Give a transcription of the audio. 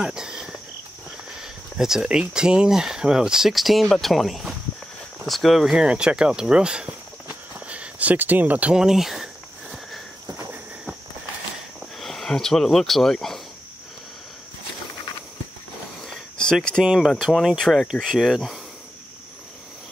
It's a 18, well, it's 16 by 20. Let's go over here and check out the roof. 16 by 20. That's what it looks like. 16 by 20 tractor shed.